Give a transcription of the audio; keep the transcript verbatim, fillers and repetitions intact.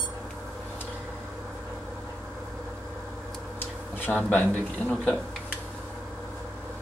I'll try and bind again, okay?